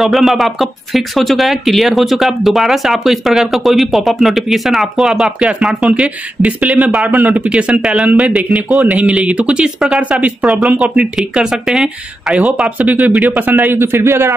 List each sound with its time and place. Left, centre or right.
0.0 s speech: centre; by 14.3 s right